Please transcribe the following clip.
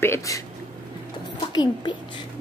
Bitch. Fucking bitch.